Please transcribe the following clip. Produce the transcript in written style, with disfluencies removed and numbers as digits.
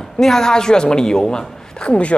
那他需要什么理由吗？他根本不需要。